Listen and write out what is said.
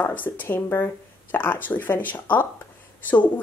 Of September to actually finish it up. So we'll